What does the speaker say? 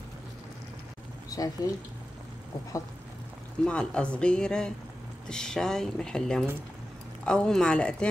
شايفين؟ وبحط معلقة صغيرة الشاي ملح الليمون أو معلقتين.